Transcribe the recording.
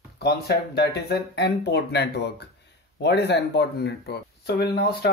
Concept, that is an NPort network. What is NPort network? So we'll now start.